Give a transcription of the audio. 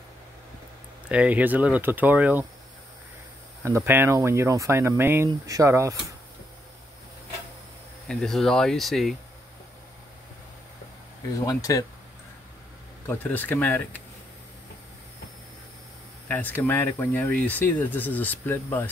Hey, here's a little tutorial on the panel when you don't find a main shutoff. And this is all you see. Here's one tip. Go to the schematic. That schematic, whenever you see this, this is a split bus.